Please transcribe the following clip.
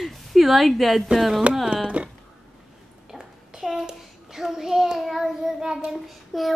You like that tunnel, huh? Okay, come here, now you got them.